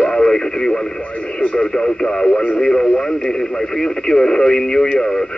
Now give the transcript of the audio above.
RX315 Sugar Delta 101. This is my fifth QSO in New Year.